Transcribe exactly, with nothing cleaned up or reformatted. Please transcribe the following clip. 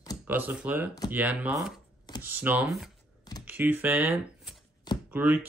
Gossifleur, Yanma, Snom, Cufant, Grookey.